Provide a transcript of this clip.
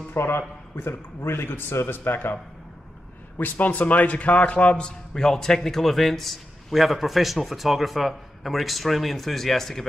Product with a really good service backup. We sponsor major car clubs, we hold technical events, we have a professional photographer, and we're extremely enthusiastic about